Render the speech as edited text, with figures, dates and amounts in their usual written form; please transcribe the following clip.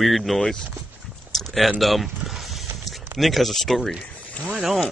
Weird noise. And, Nick has a story. No, I don't.